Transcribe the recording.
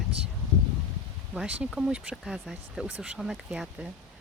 Właśnie komuś przekazać te ususzone kwiaty.